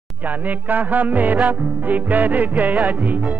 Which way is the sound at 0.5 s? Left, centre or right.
Right.